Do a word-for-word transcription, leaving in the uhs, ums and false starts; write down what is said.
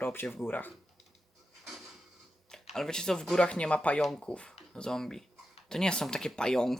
Propsie w górach. Ale wiecie co, w górach nie ma pająków zombie. To nie są takie pająki.